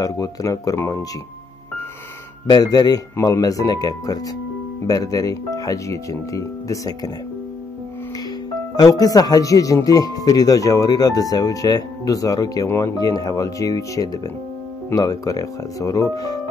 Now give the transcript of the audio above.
Zargotina Kurmancî. Ber derê malmezineke Kurd, ber derê Heciyê Cindî disekine. Ew qîza Heciyê Cindî Ferîda Cewarî re dizewice, du zarokên wan yên hevalcê wî çêdibin. Navê kurê xwe Zoro.